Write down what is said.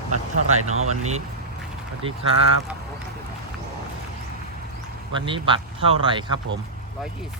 บัตรเท่าไหร่เนาะวันนี้ สวัสดีครับ วันนี้บัตรเท่าไหร่ครับผม 120